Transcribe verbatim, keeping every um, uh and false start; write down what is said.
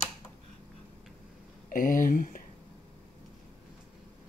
And.